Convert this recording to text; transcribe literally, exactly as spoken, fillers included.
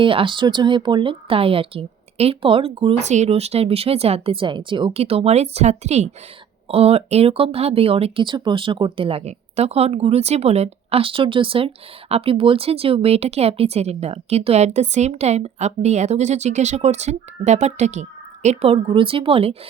আশ্চর্য হয়ে পড়লেন, তাই আর কি। এরপর গুরুজি রোশনাইয়ের বিষয়ে জানতে চায় যে ও কি তোমারই ছাত্রী? ও এরকমভাবেই অনেক কিছু প্রশ্ন করতে লাগে। তখন গুরুজি বলেন, আশ্চর্য স্যার, আপনি বলছেন যে ও মেয়েটাকে আপনি চেনেন না, কিন্তু at the same time আপনি এত কিছু জিজ্ঞাসা করছেন, ব্যাপারটা কি? এরপর গুরুজি বলে।